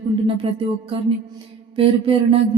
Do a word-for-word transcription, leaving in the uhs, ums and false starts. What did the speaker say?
కుంటున్న ప్రతి ఒక్కరిని పేరు పేరున.